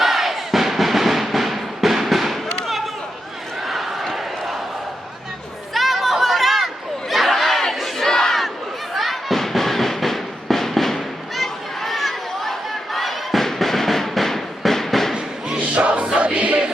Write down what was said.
Самого ранку!